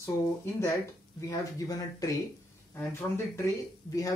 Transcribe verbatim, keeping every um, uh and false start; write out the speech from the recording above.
So in that we have given a tray, and from the tray we have